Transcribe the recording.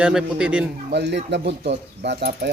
Yan, may puti din. Maliit na buntot, bata pa yan.